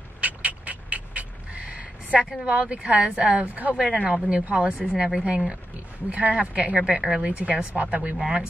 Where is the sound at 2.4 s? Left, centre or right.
Right.